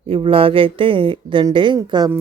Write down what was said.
ఈ వ్లాగ్ అయితే ఇదండి. ఇంకా.